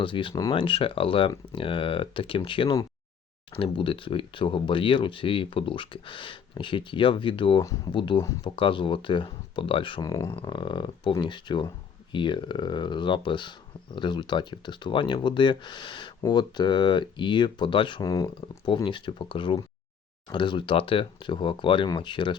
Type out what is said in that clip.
Звісно, менше, але таким чином не буде цього бар'єру, цієї подушки. Значить, я в відео буду показувати в подальшому повністю і запис результатів тестування води. От, і в подальшому повністю покажу результати цього акваріума через